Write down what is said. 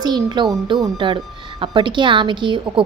ఇంట్లో ఉంటూ ఉంటాడు. అప్పటికే ఆమెకి ఒక.